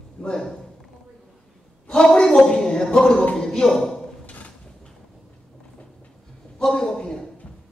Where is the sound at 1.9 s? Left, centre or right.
Centre.